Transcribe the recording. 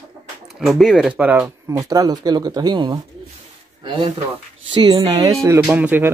Los víveres para mostrarlos qué es lo que trajimos, ¿va? Ahí adentro va. Sí, de una vez los vamos a dejar.